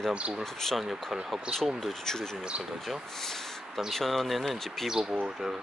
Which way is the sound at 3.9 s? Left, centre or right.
Centre.